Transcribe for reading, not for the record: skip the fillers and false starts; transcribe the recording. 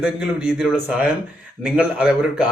ഏതെങ്കിലും രീതിയിലുള്ള സഹായം നിങ്ങൾ അത് അവർക്ക്.